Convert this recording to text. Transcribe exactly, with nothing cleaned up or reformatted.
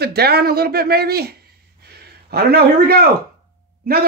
It down a little bit, maybe? I don't know. Here we go. Another.